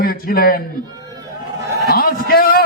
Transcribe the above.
হয়েছিলেন। আজকে।